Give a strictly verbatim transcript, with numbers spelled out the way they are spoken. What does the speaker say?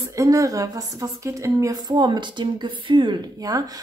Innere, was, was geht in mir vor mit dem Gefühl, ja?